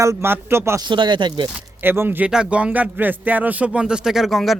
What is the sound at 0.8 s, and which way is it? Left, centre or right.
Speech, right.